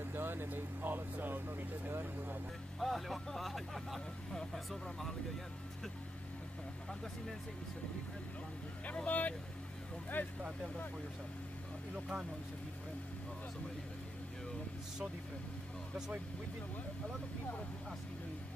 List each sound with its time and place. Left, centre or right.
0.0 s speech: right
2.8 s speech: centre
4.3 s speech: centre
8.8 s speech: left
10.1 s speech: left
11.9 s speech: centre